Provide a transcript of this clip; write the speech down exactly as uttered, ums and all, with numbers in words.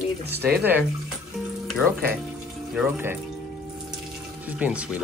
Stay there. You're okay. You're okay. She's being sweet.